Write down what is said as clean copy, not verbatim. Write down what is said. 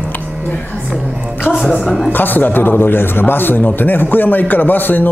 春日かな。春日っていうところじゃないですか。バスに乗ってね、福山駅からバスに乗